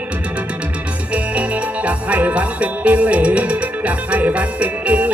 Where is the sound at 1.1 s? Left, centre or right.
Right.